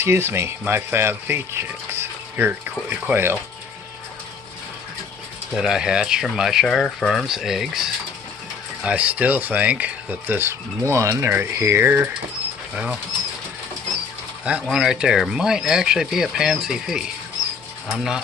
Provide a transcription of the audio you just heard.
Excuse me, my Fab Feed chicks, or quail, that I hatched from Myshire Farms eggs. I still think that this one right here, well, that one right there might actually be a Pansy Fee. I'm not